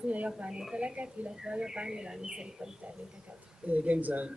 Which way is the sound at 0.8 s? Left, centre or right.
Right.